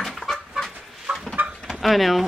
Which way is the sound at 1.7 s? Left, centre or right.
Centre.